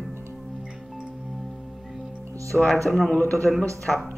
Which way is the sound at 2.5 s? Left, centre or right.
Centre.